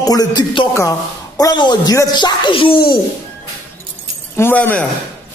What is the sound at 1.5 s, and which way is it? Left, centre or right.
Speech, left.